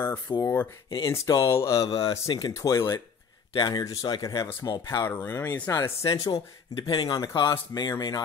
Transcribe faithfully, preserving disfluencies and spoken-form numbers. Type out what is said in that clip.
For an install of a sink and toilet down here, just so I could have a small powder room. I mean, it's not essential, and depending on the cost, may or may not.